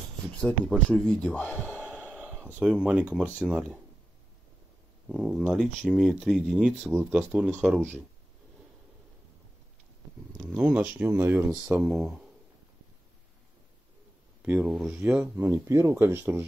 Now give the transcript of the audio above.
Записать небольшое видео о своем маленьком арсенале. Ну, в наличии имею 3 единицы гладкоствольных оружий. Ну, начнем, наверное, с самого первого ружья. Ну, не первого, конечно, ружья.